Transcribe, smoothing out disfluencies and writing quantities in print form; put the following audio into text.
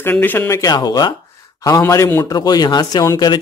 Condition में क्या होगा, हम हमारी मोटर को यहाँ से ऑन करें।